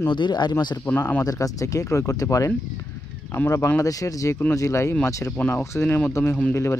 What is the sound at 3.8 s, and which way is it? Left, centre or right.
Speech, left.